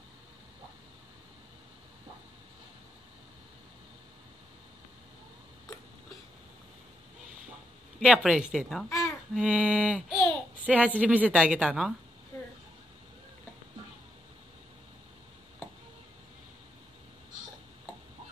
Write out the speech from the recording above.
Airplane してんの？へえ。セイハチに見せてあげたの？うん。